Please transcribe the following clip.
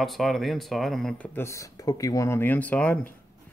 Outside of the inside, I'm going to put this pokey one on the inside.